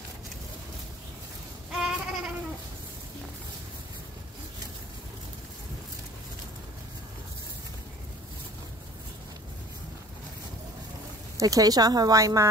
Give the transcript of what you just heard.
你企上去餵嘛？